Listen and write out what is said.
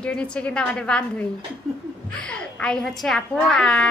Video নিচ্ছে কিন্তু আমাদের বান্ধবী। আর এই হচ্ছে আপু। আর।